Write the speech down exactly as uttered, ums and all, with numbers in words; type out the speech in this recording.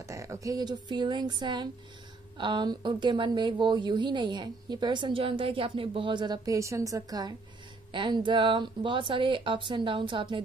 है। ओके, ये जो फीलिंग्स हैं um, उनके मन में वो यूं ही नहीं है। ये पर्सन जानता है कि आपने बहुत ज़्यादा पेशेंस रखा है एंड uh, बहुत सारे ups and downs आपने।